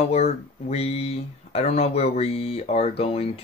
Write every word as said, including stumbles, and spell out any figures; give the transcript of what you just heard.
Where we, I don't know where we are going to.